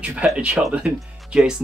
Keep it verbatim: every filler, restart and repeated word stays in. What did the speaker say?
Better job than Jason.